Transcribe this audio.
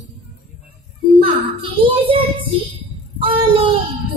মাকে নিয়ে যাচ্ছি অনেক।